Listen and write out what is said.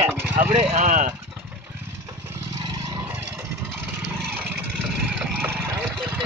அப்படியே.